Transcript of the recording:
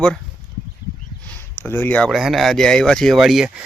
તો જોઈ લઈએ આપણે હે ને આજે આવ્યા છીએ વાડીએ.